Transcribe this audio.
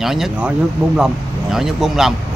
Nhỏ nhất. Nhỏ nhất 45. Nhỏ nhất 45.